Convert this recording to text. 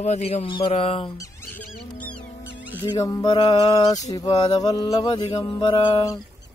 Digambara Digambara Sripada Vallabha Digambara.